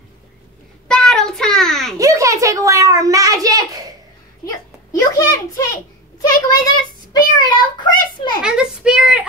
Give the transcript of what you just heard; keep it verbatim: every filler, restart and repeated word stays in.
Battle time! You can't take away our magic! You, you can't take take away the spirit of Christmas! And the spirit